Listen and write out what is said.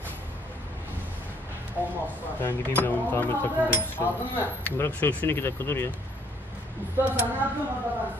Ben gideyim de onu tamir takım değiştirelim. Aldın mı? Bırak söksün 2 dakika dur ya. Usta sen ne yapıyorsun orada ben?